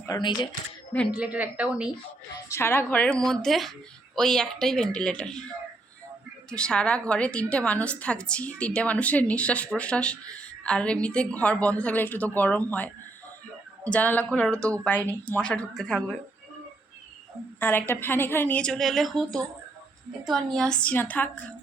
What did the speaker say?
কারণ এই যে ভেন্টিলেটর একটাও নেই, সারা ঘরের মধ্যে ওই একটাই ভেন্টিলেটর। তো সারা ঘরে তিনটে মানুষ থাকছি, তিনটে মানুষের নিঃশ্বাস প্রশ্বাস, আর এমনিতে ঘর বন্ধ থাকলে একটু তো গরম হয়, জানালা খোলারও তো উপায় নেই, মশা ঢুকতে থাকবে। আর একটা ফ্যান এখানে নিয়ে চলে এলে হতো, কিন্তু আর নিয়ে আসছি না, থাক।